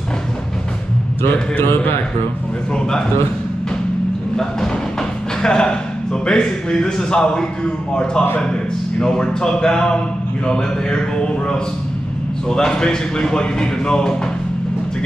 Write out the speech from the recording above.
Throw it back, bro. Want me to throw it back? Throw it back. So basically, this is how we do our top end hits. You know, we're tucked down, you know, let the air go over us. So that's basically what you need to know.